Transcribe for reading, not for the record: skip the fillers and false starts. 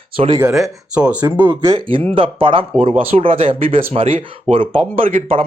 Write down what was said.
சொல்லியிருக்காரு. ஸோ சிம்புவுக்கு இந்த படம் ஒரு வசூல் ராஜா MBBS மாதிரி ஒரு பம்பர் ஹிட் படம்.